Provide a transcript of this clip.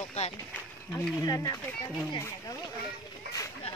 Kan. Ang sila na kay kanina niya.